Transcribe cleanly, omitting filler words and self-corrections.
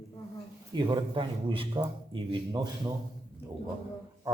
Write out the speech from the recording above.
І гортань вузька, і відносно довга.